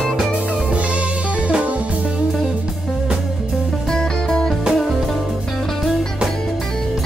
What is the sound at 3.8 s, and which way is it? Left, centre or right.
Music, centre.